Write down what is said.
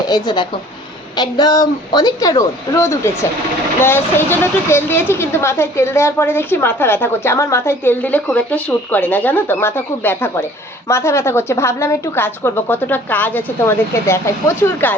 এই যে দেখো একদম অনেকটা রোদ রোদ উঠেছে, সেই জন্য একটু তেল দিয়েছি, কিন্তু মাথায় তেল দেওয়ার পরে দেখছি মাথা ব্যথা করছে। আমার মাথায় তেল দিলে খুব একটা স্যুট করে না জানো তো, মাথা খুব ব্যথা করে, মাথা ব্যথা করছে। ভাবলাম একটু কাজ করব, কতটা কাজ আছে তোমাদেরকে দেখাই, প্রচুর কাজ।